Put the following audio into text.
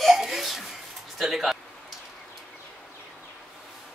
चले का।